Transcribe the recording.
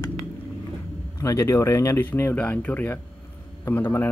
Nah, jadi Oreo-nya di sini udah hancur ya teman-teman.